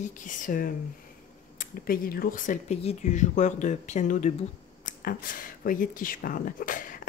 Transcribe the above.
Le pays de l'ours et le pays du joueur de piano debout. Hein, vous voyez de qui je parle.